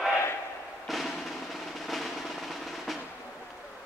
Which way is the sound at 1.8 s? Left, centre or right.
Centre.